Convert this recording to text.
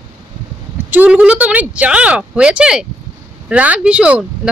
চুলগুলো তো মানে যা হয়েছে, রাগ ভীষণ।